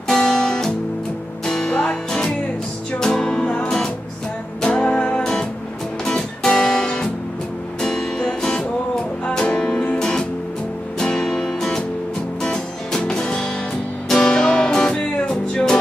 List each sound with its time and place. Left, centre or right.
0.1 s music: centre